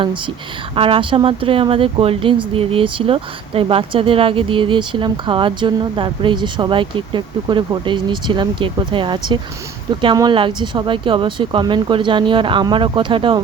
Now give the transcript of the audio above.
আর আসা মাত্রই আমাদের কোল্ড ড্রিঙ্কস দিয়ে দিয়েছিল, তাই বাচ্চাদের আগে দিয়ে দিয়েছিলাম খাওয়ার জন্য। তারপরে এই যে সবাইকে একটু একটু করে ফুটেজ নিচ্ছিলাম কে কোথায় আছে। তো কেমন লাগছে সবাইকে অবশ্যই কমেন্ট করে জানিও, আর আমারও কথাটা।